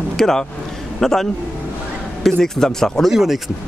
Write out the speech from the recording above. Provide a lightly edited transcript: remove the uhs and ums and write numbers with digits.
Genau. Na dann, bis nächsten Samstag oder übernächsten.